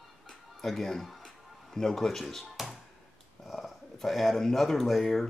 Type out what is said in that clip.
Again, no glitches. If I add another layer,